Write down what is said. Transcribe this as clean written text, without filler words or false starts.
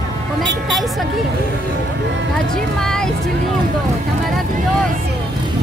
Como é que tá isso aqui? Tá demais de lindo, tá maravilhoso.